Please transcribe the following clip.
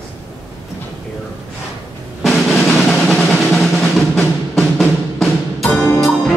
Here.